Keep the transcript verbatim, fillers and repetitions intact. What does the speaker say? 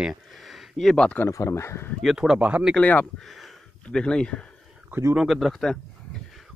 हैं, ये बात कन्फर्म है। ये थोड़ा बाहर निकले आप तो देख लें, खजूरों के दरख्त हैं।